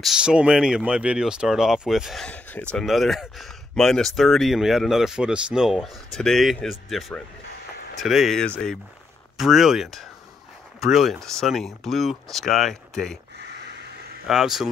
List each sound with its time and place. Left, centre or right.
0.0 s speech: centre
14.2 s speech: centre